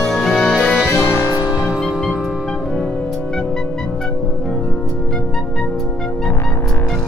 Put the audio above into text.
(no speech)